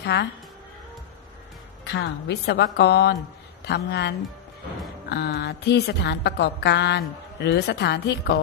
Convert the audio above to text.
คะ ค่ะ วิศวกรทำงาน ที่สถานประกอบการหรือสถานที่ก่อ